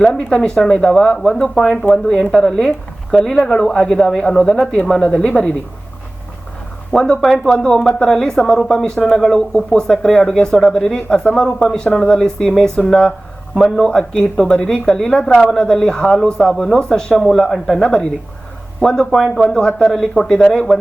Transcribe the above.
ವಿಲಂಬಿತ ಮಿಶ್ರಣ ಇದಾವ. 1.18ರಲ್ಲಿ ಕಲೀಲಗಳು ಆಗಿದಾವೆ ಅನ್ನೋದನ್ನು ತೀರ್ಮಾನದಲ್ಲಿ ಬರೀರಿ. 1.19ರಲ್ಲಿ ಸಮರೂಪ ಮಿಶ್ರಣಗಳು ಉಪ್ಪು, ಸಕ್ಕರೆ, ಅಡುಗೆ ಸೋಡಾ ಬರೀರಿ. ಅಸಮರೂಪ ಮಿಶ್ರಣದಲ್ಲಿ ಸೀಮೆ ಸುಣ್ಣ, ಮಣ್ಣು, ಅಕ್ಕಿ ಹಿಟ್ಟು ಬರೀರಿ. ಕಲೀಲ ದ್ರಾವಣದಲ್ಲಿ ಹಾಲು, ಸಾಬೂನು, ಸಸ್ಯಮೂಲ ಅಂಟನ್ನು ಬರೀರಿ. 1.110ರಲ್ಲಿ ಕೊಟ್ಟಿದ್ದಾರೆ.